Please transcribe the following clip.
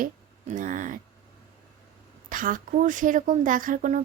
ঠাকুর সেরকম দেখার কোনো।